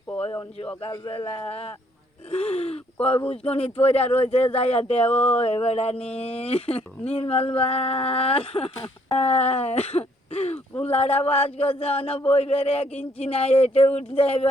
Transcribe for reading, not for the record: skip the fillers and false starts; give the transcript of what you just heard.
কয় সকালবেলা কয় বুঝকনি পয়রা রয়েছে, যাইয়া দেও এবারানি নির্মল ভাই পুলাটা বাস করছে, অন বই বেড়ে 1 ইঞ্চি নাই, হেঁটে উঠছে।